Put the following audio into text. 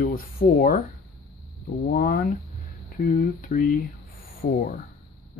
Do it with 4. 1, 2, 3, 4.